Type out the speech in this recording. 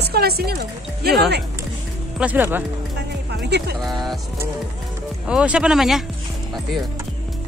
Sekolah sini loh, Bu. Iya, Nek. Kelas berapa? Tanya paling. Kelas 10. Oh, siapa namanya? Fadil.